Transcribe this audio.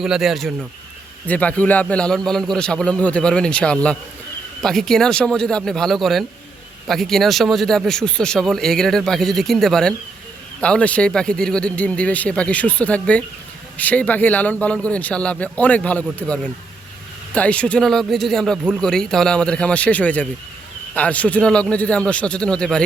দেওয়ার জন্য, যে পাখিগুলো আপনি লালন পালন করে স্বাবলম্বী হতে পারবেন ইনশাআল্লাহ। পাখি কেনার সময় যদি আপনি ভালো করেন, পাখি কেনার সময় যদি আপনি সুস্থ সবল এ গ্রেডের পাখি যদি কিনতে পারেন, তাহলে সেই পাখি দীর্ঘদিন ডিম দিবে, সেই পাখি সুস্থ থাকবে, সেই পাখি লালন পালন করে ইনশাআল্লাহ আপনি অনেক ভালো করতে পারবেন। তাই সূচনা লগ্নে যদি আমরা ভুল করি তাহলে আমাদের খামার শেষ হয়ে যাবে। আর সূচনা লগ্নে যদি আমরা সচেতন হতে পারি।